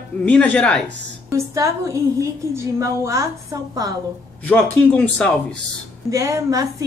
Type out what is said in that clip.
Minas Gerais. Gustavo Henrique de Mauá, São Paulo. Joaquim Gonçalves. André.